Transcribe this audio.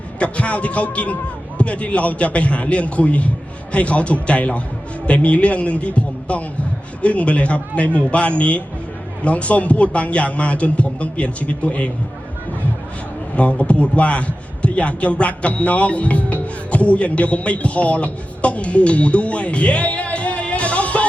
กับข้าวที่เขากินเพื่อที่เราจะไปหาเรื่องคุยให้เขาถูกใจเรา แต่มีเรื่องหนึ่งที่ผมต้องอึ้งไปเลยครับ ในหมู่บ้านนี้ น้องส้มพูดบางอย่างมาจนผมต้องเปลี่ยนชีวิตตัวเอง น้องก็พูดว่าถ้าอยากจะรักกับน้อง ครูอย่างเดียวคงไม่พอหรอกต้องหมู่ด้วย เย้เย้เย้เย้น้องส้ม.